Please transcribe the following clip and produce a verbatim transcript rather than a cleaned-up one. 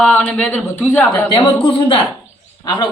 અને બે ત્રણ બધું છે આપણે. તેમ જ કું છું તાર આપણે.